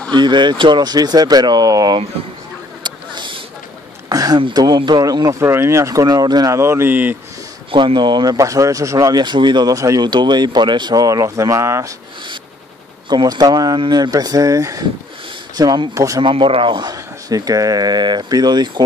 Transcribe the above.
Y de hecho los hice, pero tuve unos problemillas con el ordenador y cuando me pasó eso solo había subido dos a YouTube y por eso los demás, como estaban en el PC, se me han borrado. Así que pido disculpas.